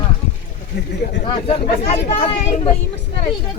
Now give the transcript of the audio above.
हा, चल, बस खाली, खाली करून बस.